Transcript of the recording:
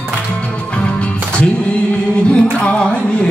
亲爱。